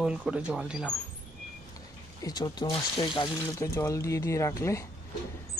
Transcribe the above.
করে জল দিলাম। এই চৈত্র মাসটা এই গাছগুলোতে জল দিয়ে দিয়ে রাখলে।